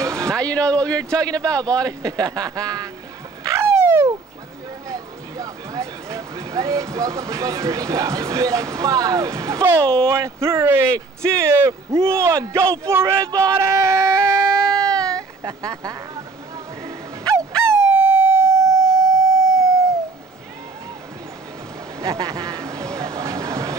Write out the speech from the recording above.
Now you know what we're talking about, buddy. Ready? Welcome to Costa Rica. Let's do it on 5, 4, 3, 2, 1. Go for it, buddy!